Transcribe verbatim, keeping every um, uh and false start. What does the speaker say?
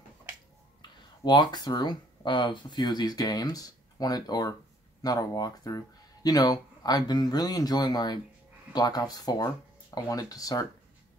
Walkthrough of a few of these games. Wanted, or not a walkthrough. You know, I've been really enjoying my Black Ops four. I wanted to start.